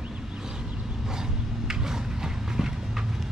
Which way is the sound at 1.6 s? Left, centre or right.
Centre.